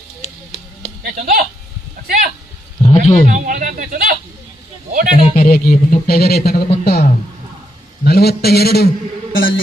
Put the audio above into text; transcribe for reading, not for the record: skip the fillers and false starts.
ರಾಜು ಅಪಾಯಕಾರಿಯಾಗಿ ಮುನ್ನುಗ್ತಾ ಇದ್ದಾರೆ. ತಂಡದ ಮೊತ್ತ 42 ಗಳಲ್ಲಿ.